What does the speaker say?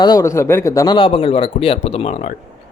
ஒரு சில பேருக்கு தனலாபங்கள் வரக்கூடிய அற்புதமான நாள்.